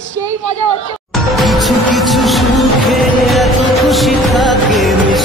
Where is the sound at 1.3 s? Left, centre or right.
Centre.